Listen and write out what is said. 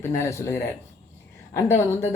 பின்னாலே சொல்லுகிறார். அன்றவன் வந்தது.